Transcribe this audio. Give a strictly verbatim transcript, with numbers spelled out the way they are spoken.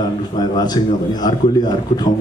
भएको छैन भने अर्कोले अर्को ठाउँमा।